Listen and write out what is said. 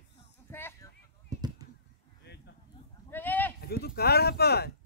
Ajuda o cara, rapaz.